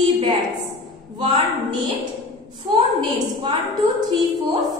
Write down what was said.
Bats, 1 net, 4 nets, 1 2 3 4.